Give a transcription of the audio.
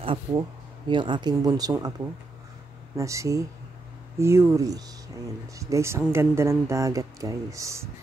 Apo, yung aking bunsong apo na si Yuri. Ayan. Guys, ang ganda ng dagat, guys.